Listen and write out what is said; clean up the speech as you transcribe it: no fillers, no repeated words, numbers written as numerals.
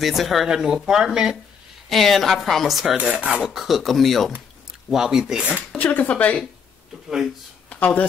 Visit her at her new apartment, and I promised her that I would cook a meal while we there. What you looking for, babe? The plates. Oh, that's